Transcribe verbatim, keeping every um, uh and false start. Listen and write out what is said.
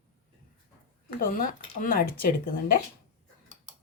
എന്നിട്ടൊന്ന് ഒന്ന് അടിച്ചെടുക്കുന്നുണ്ടേ.